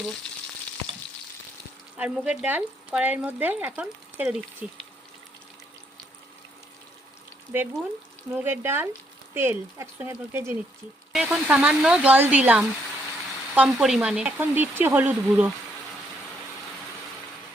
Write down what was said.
আর মুগের ডাল কড়াইয়ের মধ্যে এখন ছেড়ে দিচ্ছি। বেগুন, মুগের ডাল, তেল একসঙ্গে ভেজে নিচ্ছি। এখন সামান্য জল দিলাম কম পরিমাণে। এখন দিচ্ছি হলুদ গুঁড়ো।